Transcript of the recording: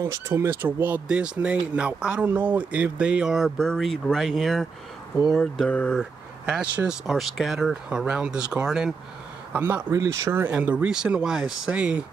To Mr. Walt Disney. Now, I don't know if they are buried right here or their ashes are scattered around this garden. I'm not really sure, and the reason why I say